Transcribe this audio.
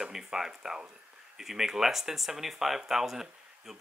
75,000. If you make less than 75,000, you'll